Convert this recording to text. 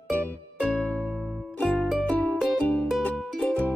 (no speech)